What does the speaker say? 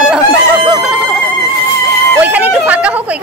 ওইখানে একটু ফাঁকা হোক।